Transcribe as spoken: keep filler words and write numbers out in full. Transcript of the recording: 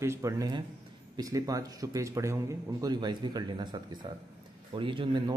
Page पढ़ने हैं, पिछले पांच जो पेज पढ़े होंगे उनको रिवाइज भी कर लेना साथ के साथ। और ये जो मैं नोट।